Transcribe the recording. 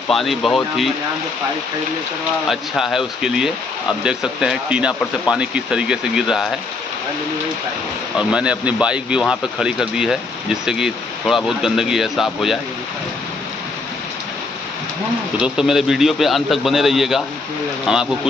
पानी बहुत ही अच्छा है उसके लिए। आप देख सकते हैं टीना पर से पानी किस तरीके से गिर रहा है। और मैंने अपनी बाइक भी वहाँ पर खड़ी कर दी है, जिससे कि थोड़ा बहुत गंदगी है साफ़ हो जाए। तो दोस्तों मेरे वीडियो पे अंत तक बने रहिएगा, हम आपको कुछ।